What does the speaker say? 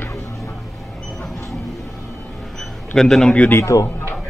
Ganda ng view dito.